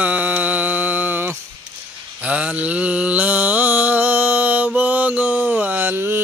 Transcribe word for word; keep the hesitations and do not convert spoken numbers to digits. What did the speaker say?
আল্লাহ বগো।